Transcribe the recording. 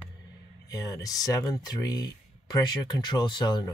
And a 7-3 pressure control solenoid.